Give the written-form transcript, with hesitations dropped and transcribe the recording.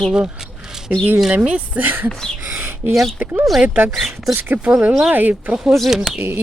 Було вільне місце. І я втикнула і так трошки полила, і прохожим, і